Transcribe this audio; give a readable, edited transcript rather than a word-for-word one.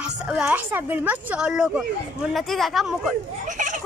وهيحصل بالماتش أقول لكم والنتيجة كام.